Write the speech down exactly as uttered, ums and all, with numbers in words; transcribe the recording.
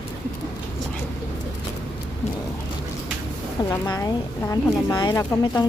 นี่ ผลไม้ร้านผลไม้เราก็ไม่ต้อง